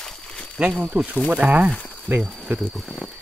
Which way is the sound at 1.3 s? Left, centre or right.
Right.